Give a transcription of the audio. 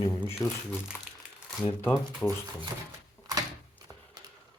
Нічого собі. Не так просто.